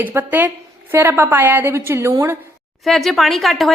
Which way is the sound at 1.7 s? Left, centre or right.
Right.